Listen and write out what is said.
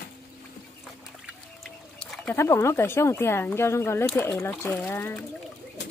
Cho tháp bổng nó cái xong thì do trong còn lấy thì lo trẻ.